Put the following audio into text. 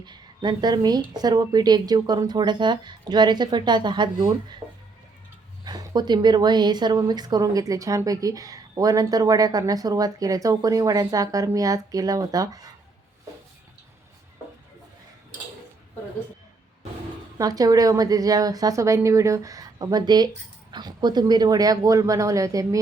नंतर मी सर्व पीठ एकजीव करून थोडासा ज्वारीच्या पिठाचा हात घेऊन कोथिंबीर व हे सर्व मिक्स करून घेतले छानपैकी व नंतर वड्या करण्यास सुरुवात केल्या. चौकोनी वड्यांचा आकार मी आज केला होता. मागच्या व्हिडिओमध्ये ज्या सासूबाईंनी व्हिडिओमध्ये कोथिंबीर वड्या गोल बनवल्या होत्या, मी.